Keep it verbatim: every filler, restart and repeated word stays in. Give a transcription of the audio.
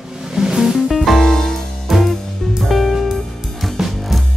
(no speech)